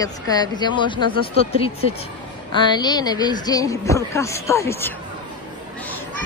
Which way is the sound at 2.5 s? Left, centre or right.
Centre.